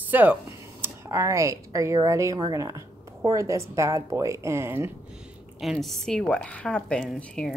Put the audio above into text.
So, all right, are you ready? We're gonna pour this bad boy in and see what happens here.